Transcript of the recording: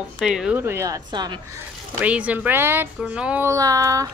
Food. We got some raisin bread, granola.